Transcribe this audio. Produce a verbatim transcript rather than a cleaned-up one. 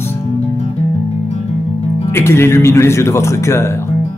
Et qu'il illumine les yeux de votre cœur.